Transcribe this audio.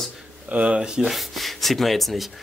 Hier sieht man jetzt nicht.